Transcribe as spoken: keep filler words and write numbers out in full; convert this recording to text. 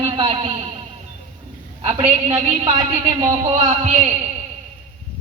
Party. આપણે એક નવી પાર્ટીને મોકો આપીએ.